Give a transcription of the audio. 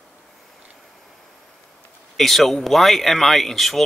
Okay, so why am I in Zwolle?